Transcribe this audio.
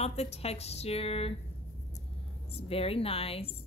The texture, it's very nice.